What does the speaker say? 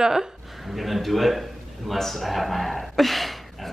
I'm gonna do it unless I have my hat.